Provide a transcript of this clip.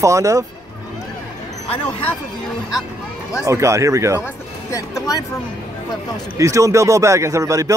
Fond of? I know half of you. Oh God, here we go. The line from Fellowship. He's doing Bilbo Baggins, everybody.